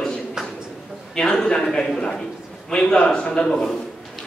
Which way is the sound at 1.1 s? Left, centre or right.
Centre.